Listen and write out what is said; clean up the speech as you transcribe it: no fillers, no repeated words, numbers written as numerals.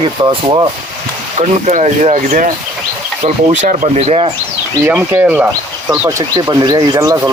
ಇತ್ತು ಹಸುವು ಕಣ್ಣು ಇದಾಗಿದೆ, ಸ್ವಲ್ಪ ಹುಷಾರು ಬಂದಿದೆ. ಈ MK ಎಲ್ಲ ಸ್ವಲ್ಪ ಶಕ್ತಿ ಬಂದಿದೆ. ಇದೆಲ್ಲ ಸ್ವಲ್ಪ.